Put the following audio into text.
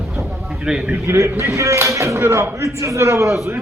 1 kilo 700. 1 kilo, 1 kilo 700 gram. 300 lira burası.